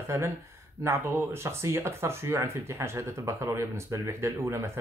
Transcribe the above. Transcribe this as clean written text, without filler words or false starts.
مثلا نعطوا شخصية أكثر شيوعا في امتحان شهادة البكالوريا بالنسبة للوحدة الأولى. مثلا.